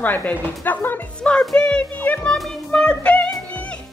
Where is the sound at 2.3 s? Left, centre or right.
Centre.